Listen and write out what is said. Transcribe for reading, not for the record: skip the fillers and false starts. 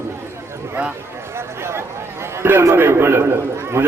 Bundle મગાવ્યું, bundle.